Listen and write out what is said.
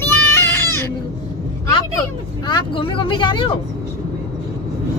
आप घूमी घूमी जा रहे हो?